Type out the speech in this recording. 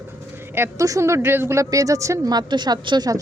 এত সুন্দর ড্রেসগুলো পেয়ে যাচ্ছেন মাত্র 700।